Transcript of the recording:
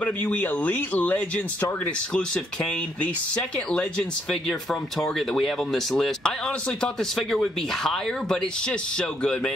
WWE Elite Legends Target exclusive Kane, the second Legends figure from Target that we have on this list. I honestly thought this figure would be higher, but it's just so good, man.